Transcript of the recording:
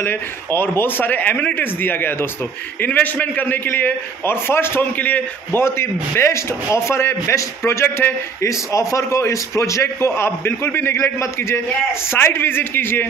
है और बहुत सारे एमिनिटीज दिया गया है दोस्तों। इन्वेस्टमेंट करने के लिए और फर्स्ट होम के लिए बहुत ही बेस्ट ऑफर है, बेस्ट प्रोजेक्ट है। इस ऑफर को, इस प्रोजेक्ट को आप बिल्कुल भी निगलेक्ट मत कीजिए, साइट विजिट कीजिए।